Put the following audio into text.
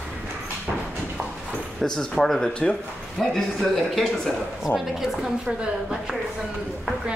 This is part of it too? Yeah, this is the education center. It's where the kids come for the lectures and programs.